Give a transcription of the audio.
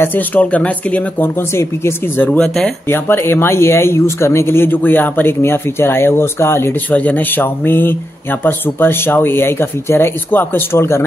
कैसे इंस्टॉल करना है, इसके लिए हमें कौन कौन से APKs की जरूरत है। यहाँ पर MI AI use करने के लिए जो कोई यहाँ पर एक नया फीचर आया हुआ उसका लेटेस्ट वर्जन है Xiaomi, यहाँ पर सुपर Xiao AI का फीचर है, इसको आपको इंस्टॉल करना है।